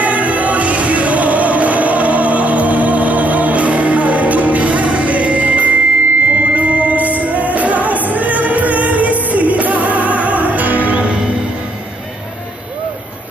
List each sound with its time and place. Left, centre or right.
0.0 s music: right